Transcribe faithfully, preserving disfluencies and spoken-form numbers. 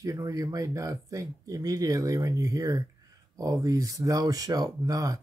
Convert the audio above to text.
You know, you might not think immediately when you hear all these thou shalt not.